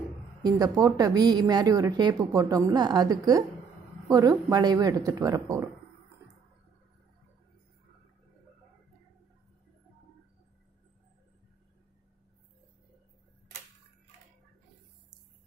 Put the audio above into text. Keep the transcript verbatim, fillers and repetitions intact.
இந்த போட்ட வி மாதிரி ஒரு ஷேப்பு போட்டோம்ல, அதுக்கு ஒரு வளைவு எடுத்துகிட்டு வர போகிறோம்.